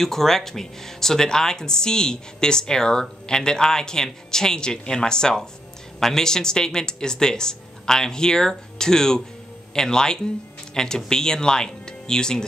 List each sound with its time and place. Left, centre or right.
0.0 s speech: centre